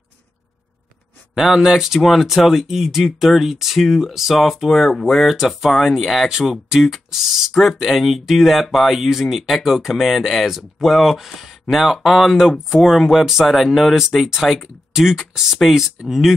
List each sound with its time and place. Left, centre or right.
1.3 s speech: centre
2.0 s speech: centre
12.4 s speech: centre
12.8 s speech: centre
13.2 s speech: centre
13.5 s speech: centre